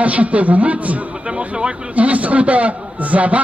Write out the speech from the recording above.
Вашите внуци. Изхода за вас.